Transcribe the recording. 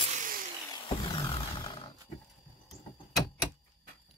(no speech)